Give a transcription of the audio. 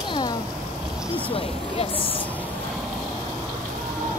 Yeah, this way, yes.